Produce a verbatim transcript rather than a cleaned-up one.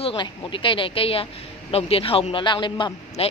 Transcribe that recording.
Hương này, một cái cây này cây đồng tiền hồng nó đang lên mầm. Đấy.